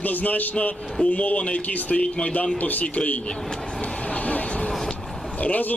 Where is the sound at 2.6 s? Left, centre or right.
Left.